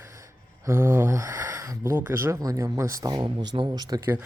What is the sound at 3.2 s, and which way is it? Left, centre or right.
Speech, right.